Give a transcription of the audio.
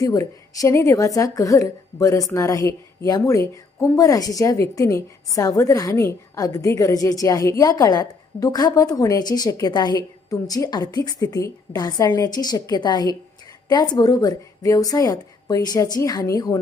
शनिदेवाचा कहर बरसणार आहे. यामुळे कुंभ राशीच्या व्यक्तीने सावध राहणे अगदी गरजेचे आहे. या काळात दुखापत होण्याची शक्यता आहे. तुमची आर्थिक स्थिती ढासळण्याची शक्यता आहे. त्याचबरोबर व्यवसायात पैशाची हानी होणार.